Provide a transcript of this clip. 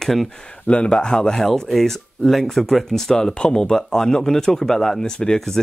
Can learn about how they're held is length of grip and style of pommel, but I'm not going to talk about that in this video because this